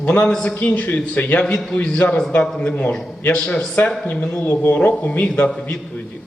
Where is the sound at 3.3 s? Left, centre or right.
Centre.